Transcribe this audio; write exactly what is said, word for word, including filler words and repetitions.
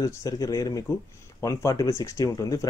వచ్చేసరికి రేర్ మీకు one forty by sixty ఉంటుంది.